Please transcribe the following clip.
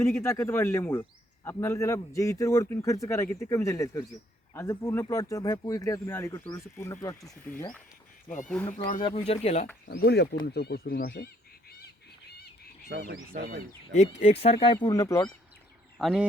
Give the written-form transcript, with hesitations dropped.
जमिनीची ताकद वाढल्यामुळं आपल्याला त्याला जे इतर वरतून खर्च करायचे ते कमी झाले आहेत खर्च. आज जर पूर्ण प्लॉटचं भाई इकडे तुम्ही अलीकडे थोडंसं पूर्ण प्लॉटची शूटिंग घ्या. बघा, पूर्ण प्लॉट जर आपण विचार केला, गोल घ्या पूर्ण चौकट फिरून असं एकसारखा आहे पूर्ण प्लॉट आणि.